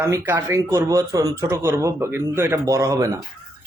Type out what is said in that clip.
আমি কাটিং করব, ছোট করব, কিন্তু এটা বড় হবে না।